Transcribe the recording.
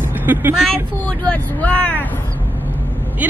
My food was worse. You